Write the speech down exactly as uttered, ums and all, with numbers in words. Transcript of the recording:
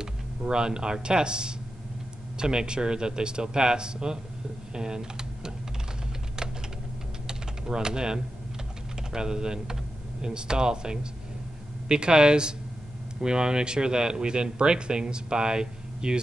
Run our tests to make sure that they still pass, uh, and run them rather than install things, because we want to make sure that we didn't break things by using.